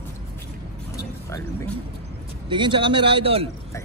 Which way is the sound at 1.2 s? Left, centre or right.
Centre.